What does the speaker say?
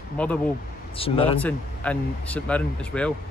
Motherwell, St Mirren and St Mirren as well.